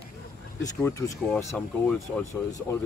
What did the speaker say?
It's good to score some goals also. It's always.